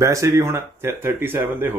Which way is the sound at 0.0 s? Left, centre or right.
Right.